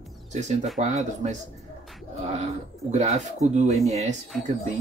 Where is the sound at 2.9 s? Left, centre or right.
Right.